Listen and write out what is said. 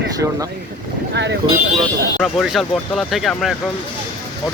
শিরোনাম, খুবই পুরাতন। আমরা বরিশাল বটতলা থেকে আমরা এখন।